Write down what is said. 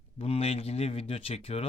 Bununla ilgili video çekiyorum.